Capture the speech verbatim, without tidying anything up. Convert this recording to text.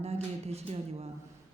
만나게 되시려니와.